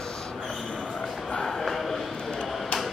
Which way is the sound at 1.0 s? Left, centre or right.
Left.